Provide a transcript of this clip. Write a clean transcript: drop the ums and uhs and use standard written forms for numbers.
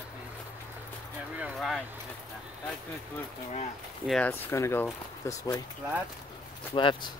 Yeah, we are right this time. That just loops around. Yeah, it's gonna go this way. Left? Left.